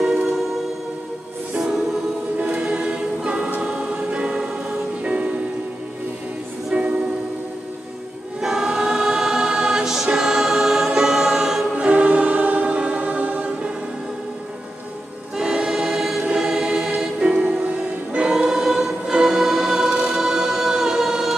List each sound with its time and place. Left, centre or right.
0.0 s music: centre
1.6 s music: centre
2.3 s choir: right
4.1 s music: right
6.7 s music: right
8.4 s choir: centre
11.7 s choir: right
15.3 s choir: centre
19.9 s choir: right
20.2 s a capella: centre